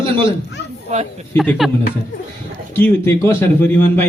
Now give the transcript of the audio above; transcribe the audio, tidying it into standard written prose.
বলেন। ফিতে কমন আছে কিউতে কষার পরিমাণ।